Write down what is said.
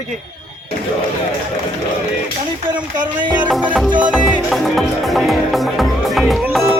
தனிப்பெரும் கருணை அருட்பெரும் ஜோதி. எல்லா.